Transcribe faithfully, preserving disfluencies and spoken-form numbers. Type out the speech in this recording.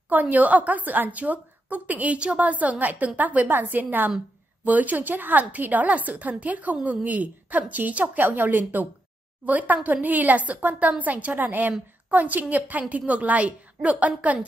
Còn nhớ ở các dự án trước, Cúc Tịnh Y chưa bao giờ ngại tương tác với bạn diễn nam. Với Trương Chiết Hạn thì đó là sự thân thiết không ngừng nghỉ, thậm chí chọc ghẹo nhau liên tục. Với Tăng Thuấn Hy là sự quan tâm dành cho đàn em, còn Trịnh Nghiệp Thành thì ngược lại, được ân cần.